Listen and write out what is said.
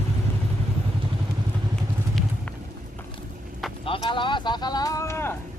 สาขาลาสาขาลา